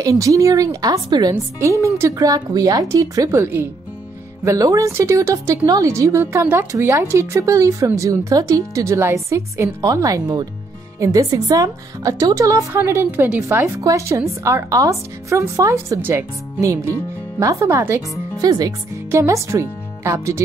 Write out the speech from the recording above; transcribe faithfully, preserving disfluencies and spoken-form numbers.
Engineering aspirants aiming to crack V I T triple E. Vellore Institute of Technology will conduct V I T triple E from June thirtieth to July sixth in online mode. In this exam, a total of one hundred twenty-five questions are asked from five subjects, namely mathematics, physics, chemistry, aptitude,